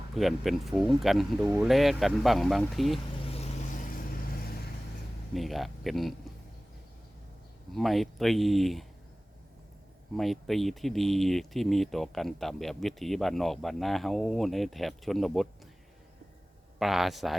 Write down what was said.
เพื่อนเป็นฝูงกันดูแลกันบ้างบางที นี่ก็เป็น ไมตรี ไมตรีที่ดีที่มีต่อกันตามแบบวิถีบ้านนอกบ้านนาเฮาในแถบชนบท ปลาสาย